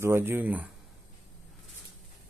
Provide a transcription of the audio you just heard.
2 дюйма.